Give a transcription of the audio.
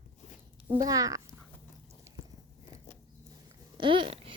Да.